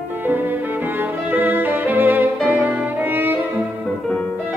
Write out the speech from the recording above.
(no speech)